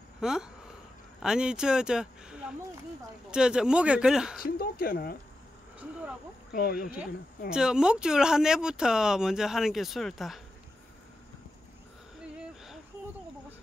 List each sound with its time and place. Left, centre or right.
0.2 s speech: centre
4.4 s speech: left
6.5 s speech: left
7.0 s speech: centre
12.2 s a sound: centre